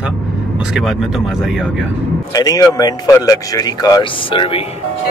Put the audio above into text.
था, उसके बाद में तो मज़ा ही आ गया। I think you are meant for luxury cars, Surbhi.